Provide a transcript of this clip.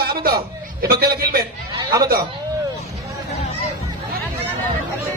Ano to? Ipagdalag helmet. Ano to?